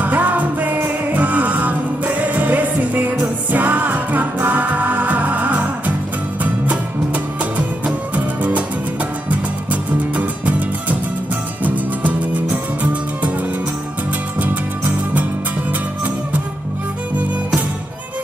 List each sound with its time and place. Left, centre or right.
0.0 s music: right
7.5 s music: right
14.4 s music: right